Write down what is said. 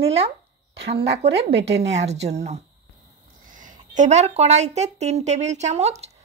নিলাম ঠান্ডা করে বেটে নেয়ার জন্য। এবার কড়াইতে 3 টেবিল চামচ